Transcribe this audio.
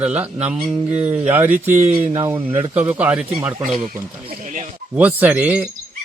ಅಲ್ಲ, ನಮ್ಗೆ ಯಾವ ರೀತಿ ನಾವು ನಡ್ಕೋಬೇಕು ಆ ರೀತಿ ಮಾಡ್ಕೊಂಡು ಹೋಗ್ಬೇಕು ಅಂತ. ಹೋದ್ ಸರಿ.